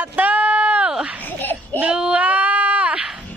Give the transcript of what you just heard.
1, 2.